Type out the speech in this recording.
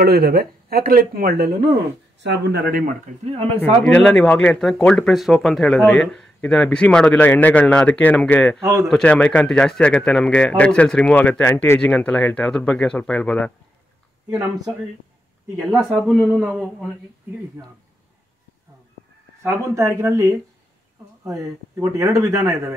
ಇದಾವೆ. Acrylic ಮೋಲ್ಡಲ್ಲೂ ಸಾಬೂನ ready ಮಾಡ್ಕೊಳ್ತೀವಿ. ಆಮೇಲೆ ಸಾಬೂನು ಇದೆಲ್ಲ ನೀವು ಆಗ್ಲೇ ಹೇಳ್ತಾರೆ cold press soap ಅಂತ ಹೇಳಿದ್ರಿ. ಇದನ್ನ ಬಿಸಿ ಮಾಡೋದಿಲ್ಲ ಎಣ್ಣೆಗಳನ್ನ, ಅದಕ್ಕೆ ನಮಗೆ ತ್ವಚೆಯ ಮೈಕಾಂತಿ ಜಾಸ್ತಿ ಆಗುತ್ತೆ, ನಮಗೆ dead cells remove ಆಗುತ್ತೆ, ಆಂಟಿ ಏಜಿಂಗ್ ಅಂತೆಲ್ಲ ಹೇಳ್ತಾರೆ. ಅದ್ರ ಬಗ್ಗೆ ಸ್ವಲ್ಪ ಹೇಳ್ಬೋದಾ? ಈಗ ನಮ್ಮ ಈಗ ಎಲ್ಲ ಸಾಬೂನನ್ನು ನಾವು ಈಗ ಸಾಬೂನು ತಯಾರಿಕೆಯಲ್ಲಿ ಒಟ್ಟು ಎರಡು ವಿಧಾನ ಇದ್ದಾವೆ.